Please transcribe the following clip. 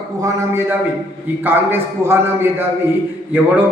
కుహానా మేధావి, ఈ కాంగ్రెస్ కుహానా మేధావి ఎవడో.